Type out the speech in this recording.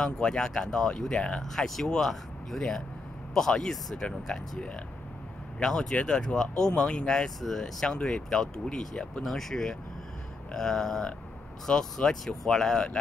国家感到有点害羞啊，有点不好意思这种感觉，然后觉得说欧盟应该是相对比较独立一些，不能是合起伙来。